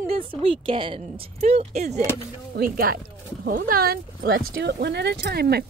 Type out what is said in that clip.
This weekend. Who is it? We got, hold on, let's do it one at a time, my